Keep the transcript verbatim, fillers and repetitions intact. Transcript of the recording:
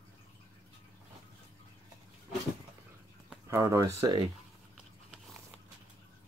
Paradise City.